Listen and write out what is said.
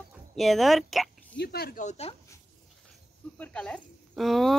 ஏதோ இருக்க. இங்க பாரு கௌதம், சூப்பர் கலர்.